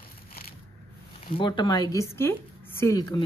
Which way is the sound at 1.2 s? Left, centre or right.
Centre.